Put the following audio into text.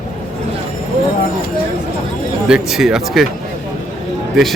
দেখছি আজকে দেশি।